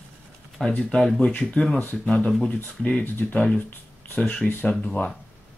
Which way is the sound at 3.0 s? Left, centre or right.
Left.